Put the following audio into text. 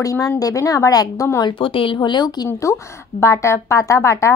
পরিমাণ দেবে না, আবার একদম অল্প তেল হলেও কিন্তু পাতা বাটা।